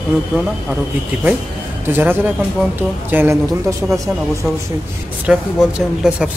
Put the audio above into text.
অনুপ্রেরণা আরও বৃদ্ধি পায়। তো যারা যারা এখন পর্যন্ত চ্যানেলে নতুন দর্শক আছেন, অবশ্যই অবশ্যই ইসরাফিল বল চ্যানেলটা।